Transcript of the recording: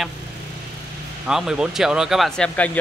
Đó, 14 triệu rồi, các bạn xem kênh.